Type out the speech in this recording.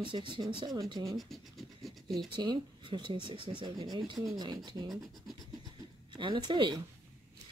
16, 17, 18, 15, 16, 17, 18, 19, and a 3.